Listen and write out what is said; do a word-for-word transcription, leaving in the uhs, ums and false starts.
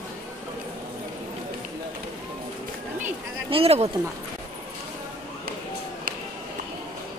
నేను కూడా పోతున్నా.